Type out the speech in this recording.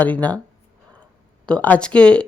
পারি না। তো আজকে।